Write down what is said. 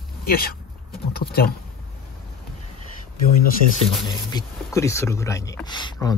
よいしょ。もう取っちゃおう。病院の先生がね、びっくりするぐらいに、